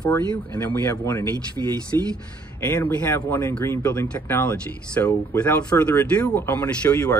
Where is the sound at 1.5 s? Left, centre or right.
Centre.